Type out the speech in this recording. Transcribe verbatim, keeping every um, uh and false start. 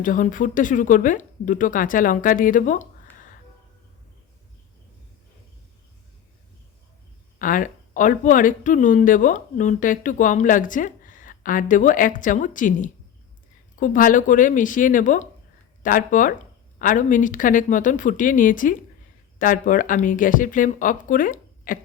যখন ফুটতে শুরু করবে দুটো কাঁচা লঙ্কা দিয়ে দেবো, আর অল্প আর একটু নুন দেব, নুনটা একটু কম লাগছে। আর দেবো এক চামচ চিনি। খুব ভালো করে মিশিয়ে নেব। তারপর আরও মিনিট খানেক মতন ফুটিয়ে নিয়েছি। তারপর আমি গ্যাসের ফ্লেম অফ করে।